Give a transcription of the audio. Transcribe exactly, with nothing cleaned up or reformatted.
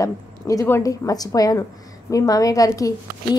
ఇదిగోండి మర్చిపోయాను, మీ మామయ్య గారికి ఈ.